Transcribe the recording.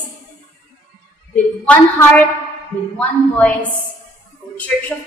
With one heart, with one voice, O Church of